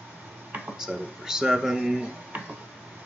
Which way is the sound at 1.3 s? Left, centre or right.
Centre.